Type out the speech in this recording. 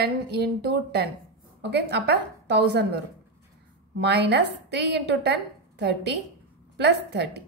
10 into 10. Okay, அப்போ 1000 வரும். Minus 3 into 10 30 plus 30.